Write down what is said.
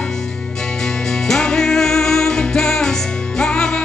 Driving the dust.